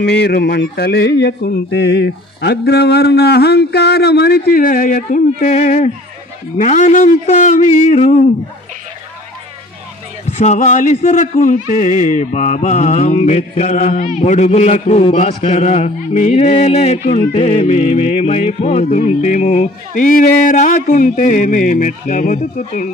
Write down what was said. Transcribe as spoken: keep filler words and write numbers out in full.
మీరు మంటలేయకుంటే, అగ్రవర్ణ అహంకారం అణిచివేయకుంటే, జ్ఞానంతో మీరు సవాలిసరకుంటే, బాబా అంబేద్కర బొడుగులకు భాస్కర, మీరే లేకుంటే మేమేమైపోతుంటేమో, నీవే రాకుంటే మేమెట్లా బతుకుతుంటే.